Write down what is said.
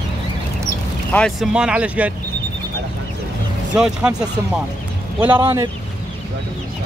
هاي السمان على إيش قد؟ على 5. زوج 5 السمان. والارانب؟